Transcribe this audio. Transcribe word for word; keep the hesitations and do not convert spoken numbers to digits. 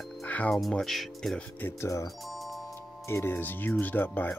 how much it, it, uh, it is used up by